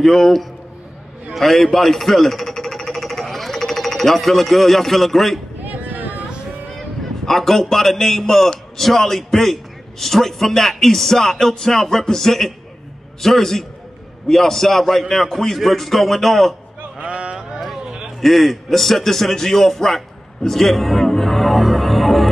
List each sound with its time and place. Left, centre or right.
0.0 s a man's voice: centre
5.6 s a sound: right
7.2 s a man's voice: centre
17.0 s a sound: right
18.2 s a man's voice: centre
20.4 s music: centre